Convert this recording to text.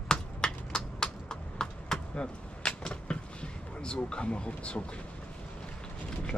Ja. Und so kann man ruckzuck.